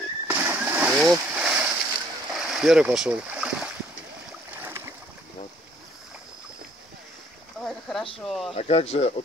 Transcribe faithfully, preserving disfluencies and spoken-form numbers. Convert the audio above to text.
О, первый пошел. Ой, как хорошо. А как же.